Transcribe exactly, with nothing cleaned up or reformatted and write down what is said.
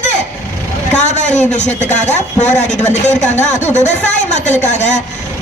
காவேரி விஷயத்துக்காக போராடிட்டு வந்துட்டே இருக்காங்க. அதுவும் விவசாய மக்களுக்காக.